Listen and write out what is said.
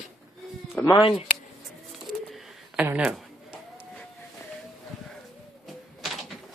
But mine, I don't know.